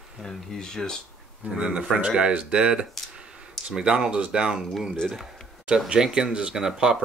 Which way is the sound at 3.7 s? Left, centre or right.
Centre.